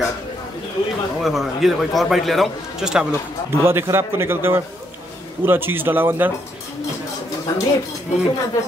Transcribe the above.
ये देखो एक और बाइट ले रहा हूँ, just have a look. धुआं दिख रहा है आपको निकलते हुए, पूरा चीज़ डला हुआ अंदर।